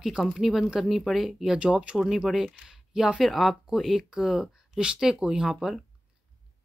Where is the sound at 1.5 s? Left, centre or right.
Right.